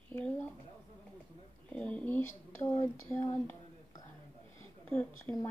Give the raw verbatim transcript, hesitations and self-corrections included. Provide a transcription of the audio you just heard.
Listă de adăugare. Cele mai.